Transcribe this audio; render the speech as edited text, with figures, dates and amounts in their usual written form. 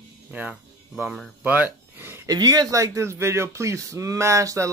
Yeah, bummer. But if you guys like this video, please smash that